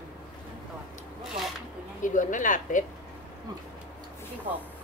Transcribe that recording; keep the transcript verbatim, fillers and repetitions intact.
มันตอดบ่บอกมันตัวใหญ่ อีด่วนมาลาบเป็ด กินของ